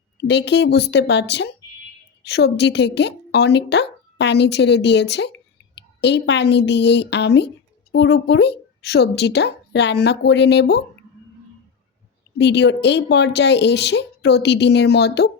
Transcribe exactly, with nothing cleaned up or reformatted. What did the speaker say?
দেখেই বুঝতে পারছেন সবজি থেকে অনেকটা পানি ছেড়ে দিয়েছে। এই পানি দিয়েই আমি পুরোপুরি সবজিটা রান্না করে নেব। ভিডিওর এই পর্যায়ে এসে প্রতিদিনের মতো।